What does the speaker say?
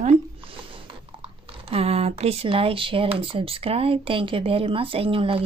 Please like, share, and subscribe. Thank you very much sa inyong lagi.